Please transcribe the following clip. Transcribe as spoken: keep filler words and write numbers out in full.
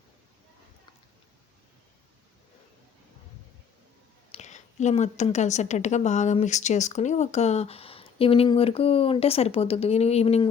ఇలా మొత్తం కలిసేటట్టుగా బాగా మిక్స్ చేసుకుని ఒక ఈవినింగ్ వరకు ఉంటే సరిపోతుంది. ఈవినింగ్.